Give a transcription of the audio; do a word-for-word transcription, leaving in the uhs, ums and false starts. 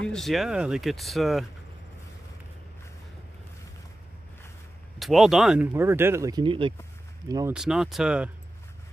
Yeah, like it's uh, it's well done. Whoever did it, like you need, like, you know, it's not. Uh,